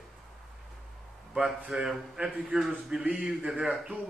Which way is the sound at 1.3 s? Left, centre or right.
Centre.